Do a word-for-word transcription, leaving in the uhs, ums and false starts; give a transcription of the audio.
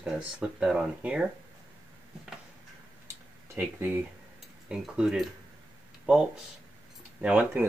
Going to slip that on here. Take the included bolts. Now one thing